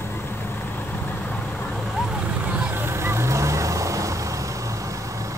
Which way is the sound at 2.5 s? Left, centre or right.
Right.